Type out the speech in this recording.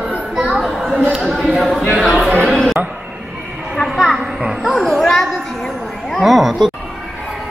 아빠, 또 놀아도 되는 거예요? 어, 또.